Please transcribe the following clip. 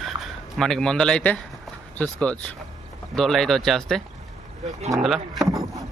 మనకి ముందలైతే చూసుకోవచ్చు, దూడలు అయితే వచ్చేస్తాయి ముందల.